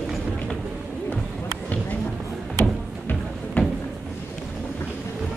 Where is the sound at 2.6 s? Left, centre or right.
Left.